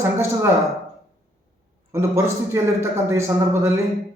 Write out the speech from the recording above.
ಸಂಕಷ್ಟದ ಒಂದು ಪರಿಸ್ಥಿತಿಯಲ್ಲಿರ್ತಕ್ಕಂಥ ಈ ಸಂದರ್ಭದಲ್ಲಿ.